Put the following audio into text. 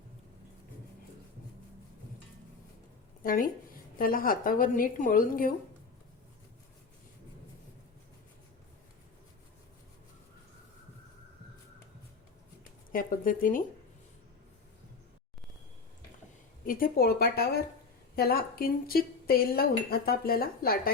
आणि त्याला हातावर नीट मळून घेऊ. या पद्धतीने इथे पोळपाटावर याला किंचित तेल लावून आता आपल्याला लाटायचं.